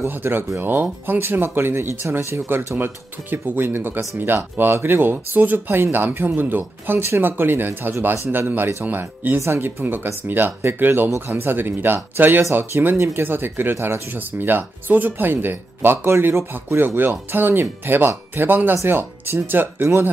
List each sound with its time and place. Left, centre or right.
0.1 s speech: right
14.1 s speech: right